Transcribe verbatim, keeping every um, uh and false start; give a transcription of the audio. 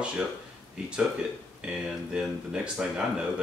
He took it, and then the next thing I know,